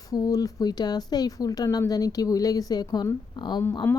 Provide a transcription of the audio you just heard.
ফুল ফুইটা আছে, এই ফুলটার নাম জানি কি ভুলে গেছি এখন। আমার।